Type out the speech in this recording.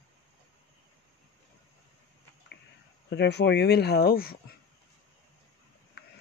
So therefore, you will have